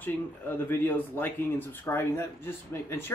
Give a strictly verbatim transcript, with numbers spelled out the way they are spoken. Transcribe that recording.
Uh, the videos, liking and subscribing. That just make and share.